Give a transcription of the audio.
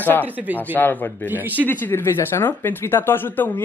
Așa trebuie să vezi bine. Așa îl văd bine. Și de ce îl vezi așa, nu? Pentru că e tatuajul tău, nu.